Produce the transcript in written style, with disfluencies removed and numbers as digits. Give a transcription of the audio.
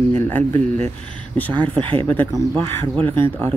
من القلب، مش عارفه الحقيقة ده كان بحر ولا كانت أرض.